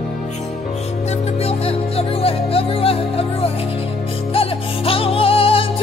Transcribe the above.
Lift up your hands everywhere, everywhere, everywhere. Tell him, I want.